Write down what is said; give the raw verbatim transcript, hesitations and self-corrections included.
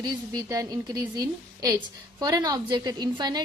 With an increase in h. For an object at infinite.